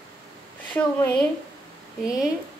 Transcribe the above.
Show me.